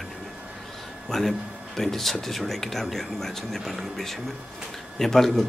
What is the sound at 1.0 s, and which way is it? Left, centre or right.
Speech, centre.